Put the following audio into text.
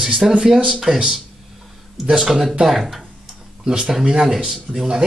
Resistencias es desconectar los terminales de una de